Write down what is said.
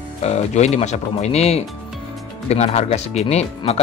Join di masa promo ini dengan harga segini, maka